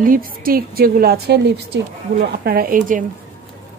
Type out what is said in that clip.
Lipstick যেগুলো আছে, লিপস্টিকগুলো আপনারা এই যে।